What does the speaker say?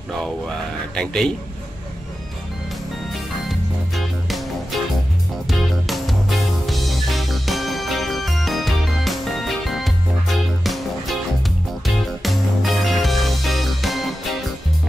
Đồ trang trí.